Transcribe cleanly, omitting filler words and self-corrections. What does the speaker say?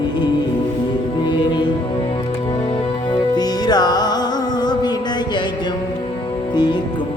தீர்வேல் தீரா வினையையும் தீர்க்கும்.